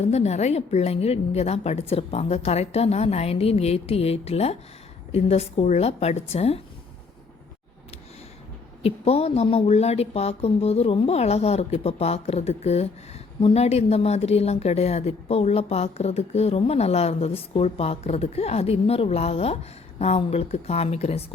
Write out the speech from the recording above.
இருந்து நிறைய பிள்ளைங்க இங்கே தான் படிச்சிருப்பாங்க. கரெக்டாக நான் 1988 இந்த ஸ்கூலில் படித்தேன். இப்போது நம்ம உள்ளாடி பார்க்கும்போது ரொம்ப அழகாக இருக்குது இப்போ பார்க்குறதுக்கு. முன்னாடி இந்த மாதிரியெல்லாம் கிடையாது. இப்போ உள்ளே பார்க்குறதுக்கு ரொம்ப நல்லா இருந்தது ஸ்கூல் பார்க்குறதுக்கு. அது இன்னொரு விலாகாக நான் உங்களுக்கு காமிக்கிறேன்.